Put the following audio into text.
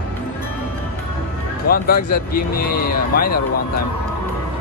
One bag that gave me a minor one time.